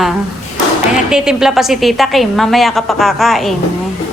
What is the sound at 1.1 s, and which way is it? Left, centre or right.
A woman's voice, centre.